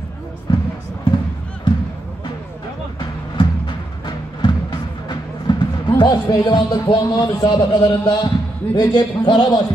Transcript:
Baş pehlivanlık puanlama müsabakalarında Recep Karabaş.